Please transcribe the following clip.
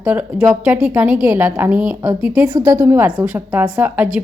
तर जॉबच्या ठिकाणी गेलात आणि तिथेसुद्धा तुम्ही वाचवू शकता असं अजिबात.